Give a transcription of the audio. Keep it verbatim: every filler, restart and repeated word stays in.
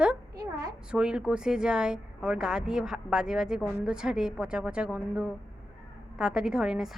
এবার শরীর কষে যায়, আবার গা দিয়ে বাজে বাজে গন্ধ ছাড়ে, পচা পচা গন্ধ, তাড়াতাড়ি ধরে না।